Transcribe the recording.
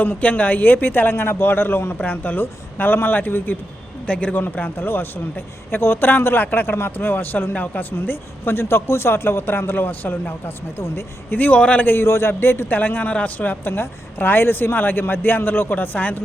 ముఖ్యంగా ఏపీ తెలంగాణ బార్డర్లో ఉన్న ప్రాంతాలు, నల్లమల్ల అటవీకి దగ్గరగా ఉన్న ప్రాంతాల్లో వర్షాలు ఉంటాయి. ఇక ఉత్తరాంధ్రలో అక్కడక్కడ మాత్రమే వర్షాలు ఉండే అవకాశం ఉంది. కొంచెం తక్కువ చోట్ల ఉత్తరాంధ్రలో వర్షాలు ఉండే అవకాశం అయితే ఉంది. ఇది ఓవరాల్గా ఈరోజు అప్డేట్. తెలంగాణ రాష్ట్ర వ్యాప్తంగా రాయలసీమ అలాగే మధ్య ఆంధ్రలో కూడా సాయంత్రం.